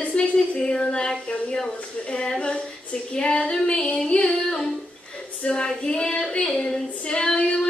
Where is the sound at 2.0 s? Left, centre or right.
Left.